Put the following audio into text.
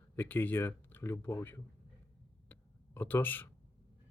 Який є любов'ю. Отож,